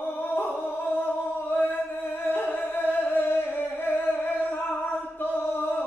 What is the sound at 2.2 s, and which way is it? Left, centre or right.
Singing, left.